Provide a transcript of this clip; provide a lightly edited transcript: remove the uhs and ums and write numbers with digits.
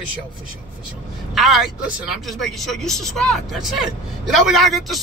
For sure, for sure, for sure. All right, listen, I'm just making sure you subscribe. That's it. You know, we gotta get the